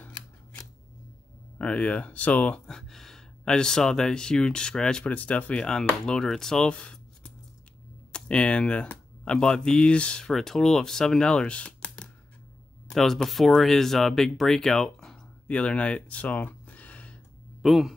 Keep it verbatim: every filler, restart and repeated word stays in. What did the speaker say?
All right, yeah. So I just saw that huge scratch, but it's definitely on the loader itself. And uh, I bought these for a total of seven dollars. That was before his uh, big breakout the other night. So, boom.